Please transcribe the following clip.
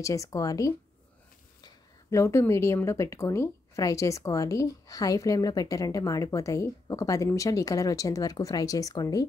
చేసుకోవాలి. లో టు మీడియంలో పెట్టుకొని ఫ్రై చేసుకోవాలి. హై ఫ్లేమ్లో పెట్టారంటే మాడిపోతాయి. ఒక 10 నిమిషాలు ఈ కలర్ వచ్చేంత వరకు ఫ్రై చేసుకోండి.